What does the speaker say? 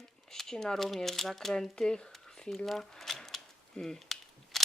Ścina również zakręty. Chwila.